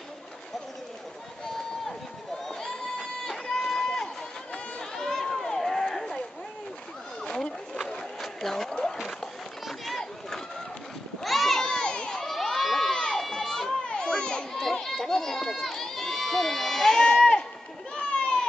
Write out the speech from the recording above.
何個？